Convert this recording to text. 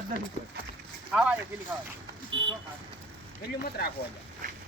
ખાવા દે, પેલી ખાવા દે. પેલું મત રાખો.